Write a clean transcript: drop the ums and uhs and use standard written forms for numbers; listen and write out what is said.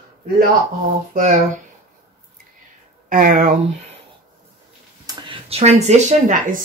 Lot of transition that is